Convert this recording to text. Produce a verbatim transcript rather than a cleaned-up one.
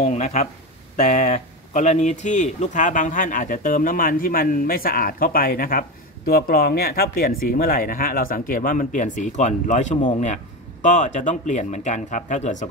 งนะครับ แต่กรณีที่ลูกค้าบางท่านอาจจะเติมน้ำมันที่มันไม่สะอาดเข้าไปนะครับ ตัวกรองเนี่ยถ้าเปลี่ยนสีเมื่อไหร่นะฮะเราสังเกตว่ามันเปลี่ยนสีก่อนร้อยชั่วโมงเนี่ยก็จะต้องเปลี่ยนเหมือนกันครับ ถ้าเกิดส